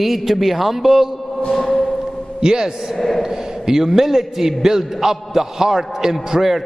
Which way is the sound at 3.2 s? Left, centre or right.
Centre.